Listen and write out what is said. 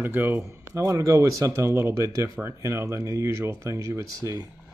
I wanted to go with something a little bit different, you know, than the usual things you would see.